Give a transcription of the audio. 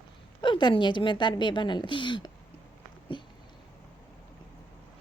တၢ်တနံၤညါ ယမ့ၢ်သးတဘ့ၣ်ဘၣ်နၤလၢ